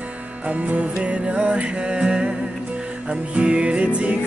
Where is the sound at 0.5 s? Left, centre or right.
Right.